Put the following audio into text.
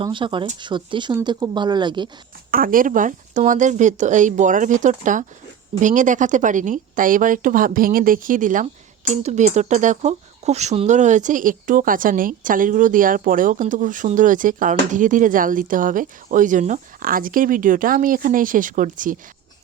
প্রশংসা করে, সত্যি শুনতে খুব ভালো লাগে। আগের বার তোমাদের এই বড়ার ভেতরটা ভেঙে দেখাতে পারিনি, তাই এবার একটু ভেঙে দেখিয়ে দিলাম। কিন্তু ভেতরটা দেখো খুব সুন্দর হয়েছে, একটুও কাঁচা নেই। চালের গুঁড়ো দেওয়ার পরেও কিন্তু খুব সুন্দর হয়েছে, কারণ ধীরে ধীরে জাল দিতে হবে ওই জন্য। আজকের ভিডিওটা আমি এখানেই শেষ করছি।